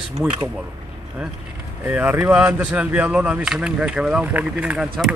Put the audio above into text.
Es muy cómodo, ¿eh? Arriba antes en el biatlón a mí que me daba un poquitín enganchado.